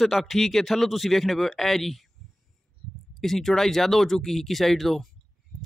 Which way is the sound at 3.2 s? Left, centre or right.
Centre.